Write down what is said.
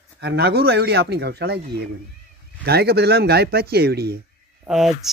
और नागौर आयोड़ी आपणी गौशाला की है कोनी। गाय के बदला में गाय पाछी आयोड़ी है। अच्छा।